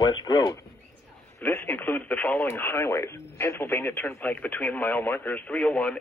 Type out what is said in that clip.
West Grove. This includes the following highways: Pennsylvania Turnpike between mile markers 301